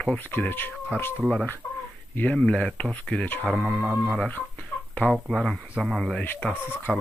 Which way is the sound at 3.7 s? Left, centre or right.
Centre.